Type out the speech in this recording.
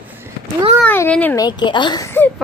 No, I didn't make it.